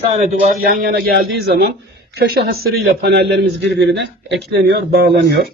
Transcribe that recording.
Tane duvar yan yana geldiği zaman köşe hasırıyla panellerimiz birbirine ekleniyor, bağlanıyor.